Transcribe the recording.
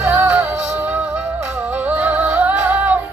Oh.